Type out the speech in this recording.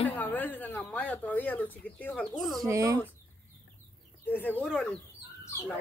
A veces en la malla todavía los chiquitillos, algunos, sí. No todos. De seguro la